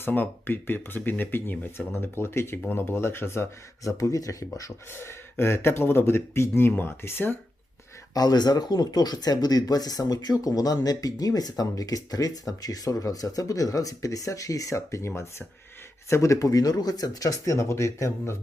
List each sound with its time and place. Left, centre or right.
0.0 s speech: left
4.9 s speech: left
8.1 s speech: left